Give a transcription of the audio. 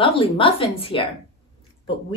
Lovely muffins here. But we